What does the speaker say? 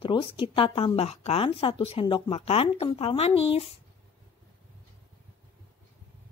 Terus kita tambahkan 1 sendok makan kental manis.